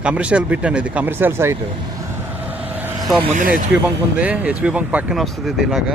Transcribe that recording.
Commercial bit అనేది, commercial site. So ముందునే HP bunk ఉంది, HP bunk పక్కన వస్తుంది ఇది ఇలాగా.